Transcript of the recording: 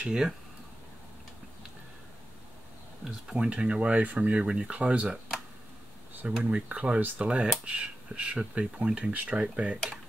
Here is pointing away from you when you close it. So when we close the latch, it should be pointing straight back.